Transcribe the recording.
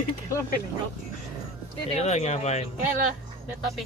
Kalau nengok. Ini lagi ngapain? Hello, the topic.